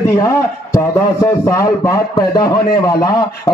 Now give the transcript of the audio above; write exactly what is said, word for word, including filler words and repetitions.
दिया, चौदह सौ साल बाद पैदा होने वाला।